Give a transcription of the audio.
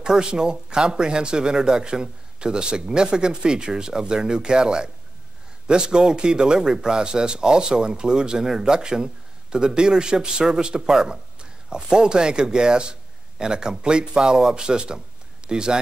Personal, comprehensive introduction to the significant features of their new Cadillac. This GoldKey delivery process also includes an introduction to the dealership service department, a full tank of gas, and a complete follow-up system designed.